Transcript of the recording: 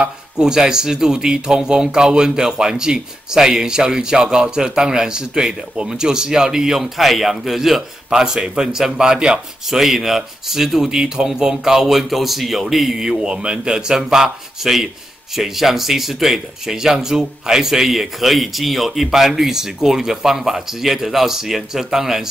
故在湿度低、通风、高温的环境晒盐效率较高，这当然是对的。我们就是要利用太阳的热把水分蒸发掉，所以呢，湿度低、通风、高温都是有利于我们的蒸发，所以选项 C 是对的。选项 D，海水也可以经由一般滤纸过滤的方法直接得到食盐，这当然。